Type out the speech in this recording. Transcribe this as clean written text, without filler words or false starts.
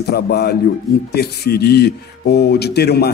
Trabalho interferir ou de ter uma